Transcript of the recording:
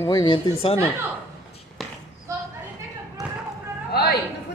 Movimiento insano. ¡Ay!